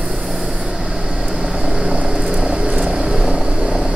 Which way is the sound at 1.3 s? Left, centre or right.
Right.